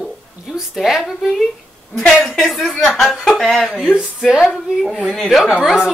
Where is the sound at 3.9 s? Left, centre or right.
Centre.